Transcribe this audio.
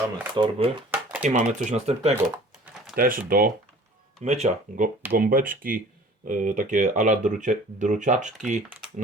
Z torby i mamy coś następnego. Też do mycia. Gąbeczki, takie ala druciaczki.